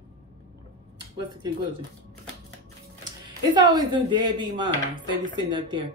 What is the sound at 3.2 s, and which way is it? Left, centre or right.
Speech, centre.